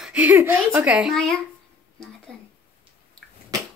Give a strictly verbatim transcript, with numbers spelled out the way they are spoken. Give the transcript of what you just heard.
Wait, Okay. Maya. Not done.